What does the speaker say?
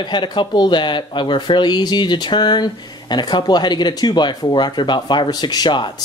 I've had a couple that were fairly easy to turn, and a couple I had to get a 2x4 after about 5 or 6 shots.